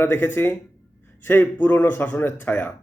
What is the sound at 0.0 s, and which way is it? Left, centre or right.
A man's voice, left.